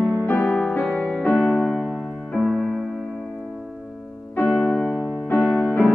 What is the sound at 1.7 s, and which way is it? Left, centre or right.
Music, centre.